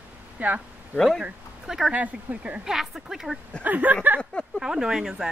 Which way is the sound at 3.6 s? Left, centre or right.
Right.